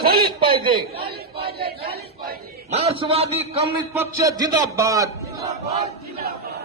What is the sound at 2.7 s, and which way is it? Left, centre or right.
Speech, right.